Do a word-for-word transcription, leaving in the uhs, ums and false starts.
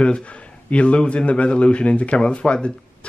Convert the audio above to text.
Because you're losing the resolution into camera. That's why the